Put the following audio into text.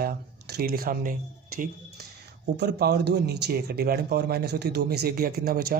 3 लिखा हमने, ठीक। ऊपर पावर 2 नीचे 1 है, डिवाइड में पावर माइनस होती है, 2 में से 1 गया, कितना बचा?